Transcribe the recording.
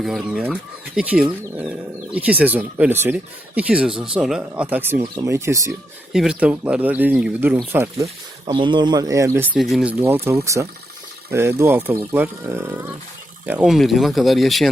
Gördüm yani. 2 yıl, 2 sezon öyle söyleyeyim. 2 sezon sonra ataks yumurtlamayı kesiyor. Hibrit tavuklarda dediğim gibi durum farklı. Ama normal eğer beslediğiniz doğal tavuksa doğal tavuklar yani 11 yıla kadar yaşayan.